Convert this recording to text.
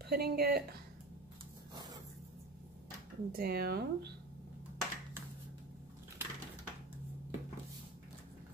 Putting it down.